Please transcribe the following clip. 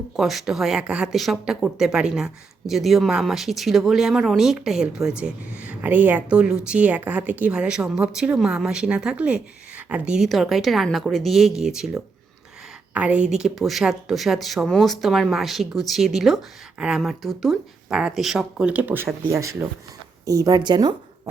কষ্ট হয়, একা হাতে সবটা করতে পারি না। যদিও মা মাসি ছিল বলে আমার অনেকটা হেল্প হয়েছে। আর এই এত লুচি একা হাতে কি ভাজা সম্ভব ছিল মা মাসি না থাকলে? আর দিদি তরকারিটা রান্না করে দিয়েই গিয়েছিল। আর এইদিকে প্রসাদ টোসাদ সমস্ত আমার মাসি গুছিয়ে দিল, আর আমার তুতুন পাড়াতে সকলকে প্রসাদ দিয়ে আসলো। এইবার যেন।